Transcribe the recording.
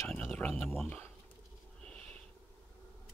Try another random one.